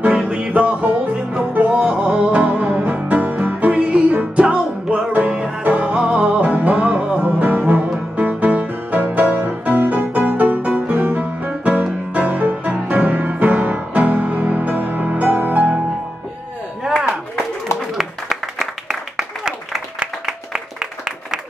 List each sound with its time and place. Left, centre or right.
0.0 s music: right
17.7 s applause: centre
20.2 s applause: centre